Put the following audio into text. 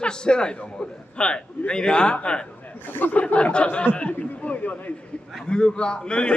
してないと思うで。はい。何で？はい。脱ぐか。脱い。